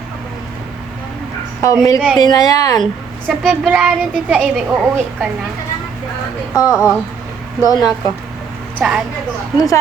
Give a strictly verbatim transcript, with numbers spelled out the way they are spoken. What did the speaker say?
Oh, milk tea na yan. Sa February, Tita Ibig, uuwi ka na. Oo. Doon ako. Saan? Doon sa.